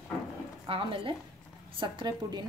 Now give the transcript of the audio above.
ಆಮೇಲೆ ಸಕ್ಕರೆ ಪುಡಿನ.